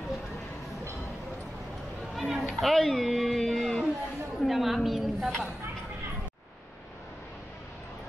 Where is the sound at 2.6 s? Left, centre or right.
Centre.